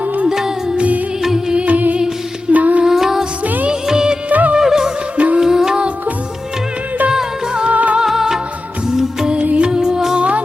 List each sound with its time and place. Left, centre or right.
0.3 s music: centre
1.6 s music: right
2.8 s music: centre
3.4 s music: right
3.8 s music of bollywood: right
4.3 s music: right
4.6 s music: centre
5.1 s music: right
5.4 s music: centre
7.1 s music: right
7.7 s music: right
8.0 s music: centre
9.6 s music: right
10.2 s music: right